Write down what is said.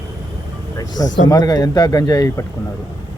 Thank you. Sir, సుమారుగా ఎంత గంజాయి పట్టుకున్నారు?